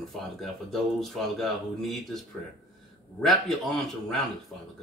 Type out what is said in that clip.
Father God, for those, Father God, who need this prayer. Wrap your arms around us, Father God.